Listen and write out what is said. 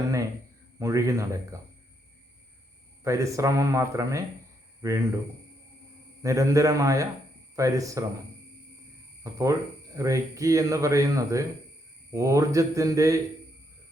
തന്നെ മുഴുകി നടക്കാം. പരിശ്രമം മാത്രമേ വേണ്ടൂ, നിരന്തരമായ പരിശ്രമം. അപ്പോൾ റേക്കി എന്ന് പറയുന്നത് ഊർജത്തിന്റെ